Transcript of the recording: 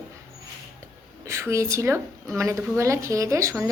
শুয়েছিল, মানে দুপুরবেলা খেয়ে দিয়ে সন্ধ্যে।